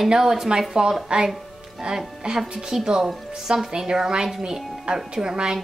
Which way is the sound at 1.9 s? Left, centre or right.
Right.